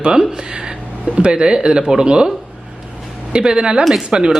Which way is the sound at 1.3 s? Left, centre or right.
Right.